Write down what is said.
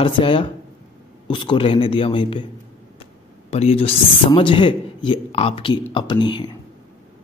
से आया उसको रहने दिया वहीं पे, पर ये जो समझ है ये आपकी अपनी है।